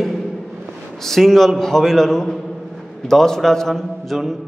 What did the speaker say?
Single भवेलहरू 10वटा छन् जुन।